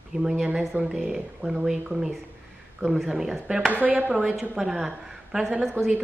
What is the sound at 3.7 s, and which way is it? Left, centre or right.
Speech, right.